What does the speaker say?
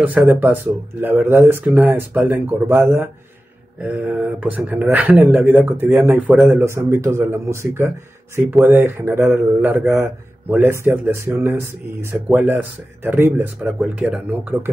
Sea de paso, la verdad es que una espalda encorvada, pues en general en la vida cotidiana y fuera de los ámbitos de la música, sí puede generar a la larga molestias, lesiones y secuelas terribles para cualquiera, ¿no? Creo que